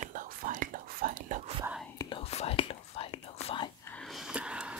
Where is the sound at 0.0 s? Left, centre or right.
Right.